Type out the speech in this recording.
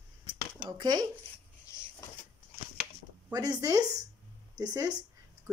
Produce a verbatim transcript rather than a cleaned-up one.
Okay. What is this? This is